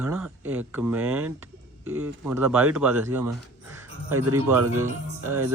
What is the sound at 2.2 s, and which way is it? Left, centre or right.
Speech, centre.